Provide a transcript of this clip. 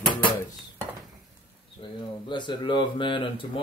Good rice. So, you know, blessed love, man, and tomorrow.